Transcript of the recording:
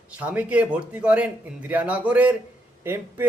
স্বামীকে ভর্তি করেন ইন্দিরানগরের এমপি